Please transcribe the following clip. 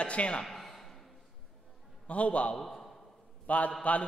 ချင်းလားမဟုတ်ပါဘူး။ဘာလူ